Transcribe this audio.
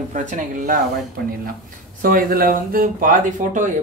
பிரச்சனைகள்லாம் அவாய்ட் பண்ணிடலாம். ஸோ இதில் வந்து பாதி ஃபோட்டோ.